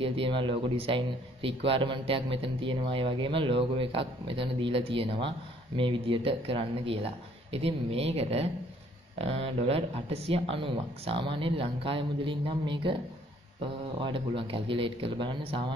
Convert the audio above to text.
කියලා තියෙනවා. Logo design requirement එකක් මෙතන තියෙනවා. ඒ වගේම ලෝගෝ එකක් මෙතන දීලා තියෙනවා මේ විදියට කරන්න කියලා. ඉතින් මේකට ඩොලර් 890ක්. සාමාන්‍යයෙන් ලංකාවේ මුදලින් නම් මේක ඔයාලට පුළුවන් කැල්කියුලේට් කරලා බලන්න. සාමාන්‍ය.